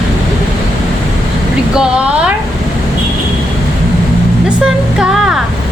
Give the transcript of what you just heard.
Rigor? Nasaan ka?